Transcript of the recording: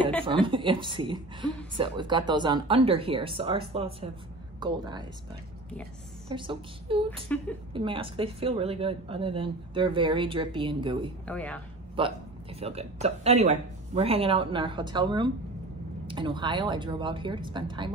From Ipsy. So we've got those on under here. So our sloths have gold eyes, but yes, they're so cute. The mask, they feel really good, other than they're very drippy and gooey. Oh yeah. But they feel good. So anyway, we're hanging out in our hotel room in Ohio. I drove out here to spend time